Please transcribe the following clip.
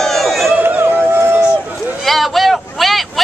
Yeah, we're